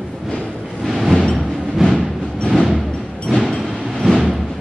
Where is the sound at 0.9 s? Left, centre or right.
Centre.